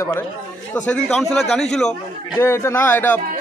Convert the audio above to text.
পারে। তো সেদিন কাউন্সিলর জানিয়েছিল যে এটা না, এটা।